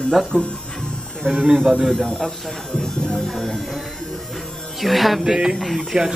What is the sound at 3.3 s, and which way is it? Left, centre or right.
Speech, centre.